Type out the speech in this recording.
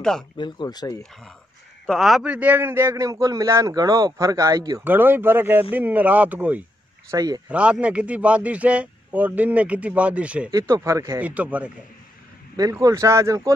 बिल्कुल सही है। हाँ। तो आपरी देखणी देखणी में कुल मिलान घणो फर्क आ गयो। घणो ही फर्क है, दिन रात को ही। सही है। रात ने कितनी बात दिसे और दिन ने कितनी बात दिसे। इतो फर्क है। इतो फर्क है। बिल्कुल सा, जण कुल।